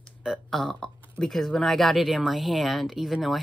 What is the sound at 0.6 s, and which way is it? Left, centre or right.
Speech, left.